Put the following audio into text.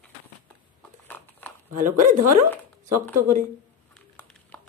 ভালো করে ধরো, শক্ত করে।